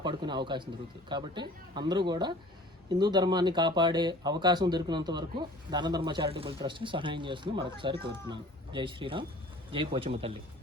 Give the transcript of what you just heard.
కాపాడుకునే అవకాశం దొరుకుతుంది. కాబట్టి అందరూ కూడా హిందూ ధర్మాన్ని కాపాడే అవకాశం దొరికినంత వరకు దాన ధర్మ చారిటబుల్ ట్రస్ట్కి సహాయం చేస్తుంది మరొకసారి కోరుతున్నాను. జై శ్రీరామ్, జై పోచమ్మ తల్లి.